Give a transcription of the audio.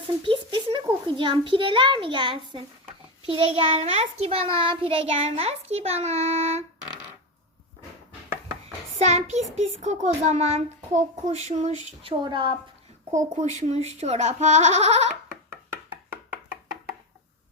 Pis pis mi kokacağım? Pireler mi gelsin? Pire gelmez ki bana, pire gelmez ki bana. Sen pis pis kok o zaman. Kokuşmuş çorap, kokuşmuş çorap.